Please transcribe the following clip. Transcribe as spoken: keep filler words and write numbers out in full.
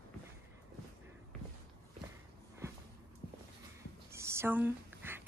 Xong.